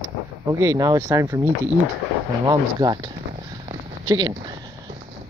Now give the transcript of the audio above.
Okay, now it's time for me to eat. My mom's got chicken.